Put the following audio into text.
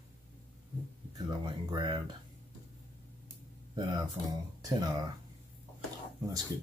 Because I went and grabbed that iPhone XR. Let's get